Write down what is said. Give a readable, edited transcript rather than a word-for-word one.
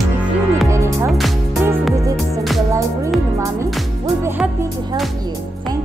If you need any help, please visit Central Library, Lumami. We'll be happy to help you. Thank